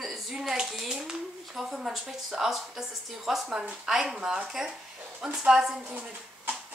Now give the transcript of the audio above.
Synergen, ich hoffe, man spricht es so aus, das ist die Rossmann Eigenmarke. Und zwar sind die mit.